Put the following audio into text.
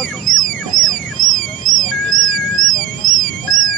(no speech)